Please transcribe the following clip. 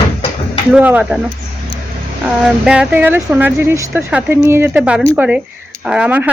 লোহা বাঁধানো। আর বেড়াতে গেলে সোনার জিনিস তো সাথে নিয়ে যেতে বারণ করে, আর আমার।